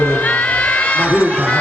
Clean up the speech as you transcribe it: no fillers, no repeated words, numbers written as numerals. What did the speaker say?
มาพี่หนุ่มจ๋า